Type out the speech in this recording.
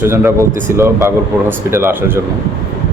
স্বজনরা বলতেছিল ভাগলপুর হসপিটালে আসার জন্য।